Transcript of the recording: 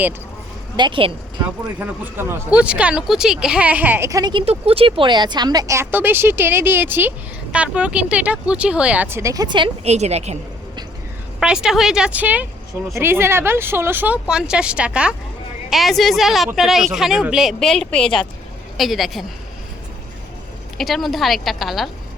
দেখেন। তারপর এখানে কুচকানো আছে। কুচকানো কুচি, হ্যাঁ, এখানে কিন্তু কুচি পড়ে আছে। আমরা এত বেশি টেনে দিয়েছি, তারপরেও কিন্তু এটা কুচি হয়ে আছে, দেখেছেন? এই যে দেখেন, প্রাইসটা হয়ে যাচ্ছে রিজনেবল 1650 টাকা। অ্যাজ ইউজুয়াল আপনারা এখানেও বেল্ট পেয়ে যাচ্ছেন। এই যে দেখেন, এটার মধ্যে আরেকটা কালার।